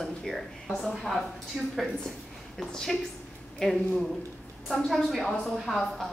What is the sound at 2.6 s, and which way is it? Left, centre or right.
A woman's voice, centre.